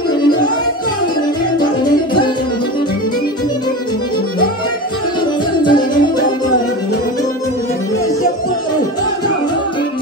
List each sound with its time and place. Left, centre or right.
5.6 s music: centre